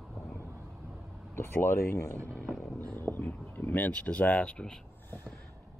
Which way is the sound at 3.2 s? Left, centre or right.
Left.